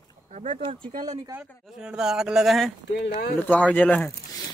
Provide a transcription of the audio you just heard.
अबे तो चिकन ला निकाल कर। 10 मिनट बाद आग लगा है, बोले तो आग जला है।